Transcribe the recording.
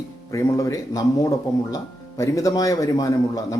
പ്രിയമുള്ളവരെ, നമ്മോടൊപ്പമുള്ള പരിമിതമായ വരുമാനമുള്ള